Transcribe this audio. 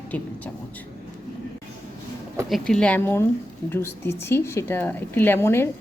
Table চামচ। একটি lemon juice দিচ্ছি, সেটা একটি লেমনের।